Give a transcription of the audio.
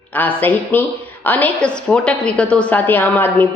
આ સહિતની અનેક સ્ફોટક વિગતો સાથે આમ આદમી.